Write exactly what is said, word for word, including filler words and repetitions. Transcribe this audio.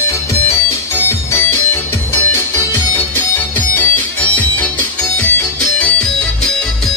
(no speech)